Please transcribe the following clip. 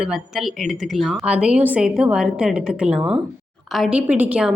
வத்தல் எடுத்துக்கலாம். அதையும் சேர்த்து வறுத்து எடுத்துக்கலாம். அடி பிடிக்காம.